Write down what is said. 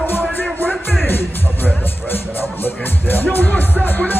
Want to get with me? I'm ready, fresh, and I'm looking down. Yo, what's up with